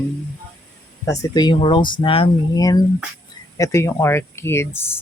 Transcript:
Tapos ito yung rose namin. Ito yung orchids.